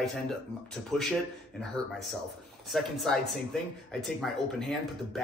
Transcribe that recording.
I tend to push it and hurt myself. Second side, same thing. I take my open hand, put the back